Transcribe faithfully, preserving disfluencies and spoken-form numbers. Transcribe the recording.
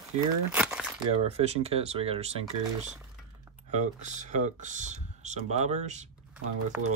Here we have our fishing kit. So we got our sinkers, hooks, hooks, some bobbers, along with a little